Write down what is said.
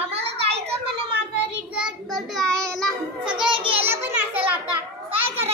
आम्हाला जायचं पण माझा रिझल्ट बघायला. सगळे गेलं पण असेल, आता काय करायचं?